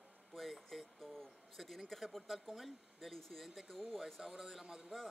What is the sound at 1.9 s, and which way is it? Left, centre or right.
Speech, centre.